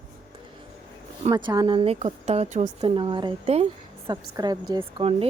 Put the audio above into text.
మా ఛానల్ని కొత్తగా చూస్తున్న వారైతే సబ్స్క్రైబ్ చేసుకోండి.